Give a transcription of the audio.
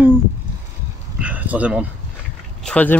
Troisième round. Troisième.